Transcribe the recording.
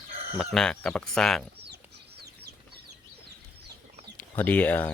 บักนาคกับบักช้าง พอดี